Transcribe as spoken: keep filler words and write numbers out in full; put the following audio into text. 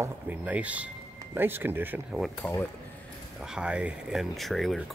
I mean, nice, nice condition. I wouldn't call it a high-end trailer.